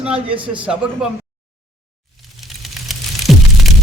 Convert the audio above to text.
చేసే సభకు.